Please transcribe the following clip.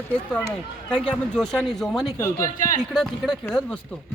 तेच प्रॉब्लेम आहे, कारण की आपण जोशाने जोमाने खेळतो, इकडं तिकडं खेळत बसतो.